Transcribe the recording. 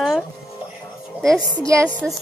This, yes, this.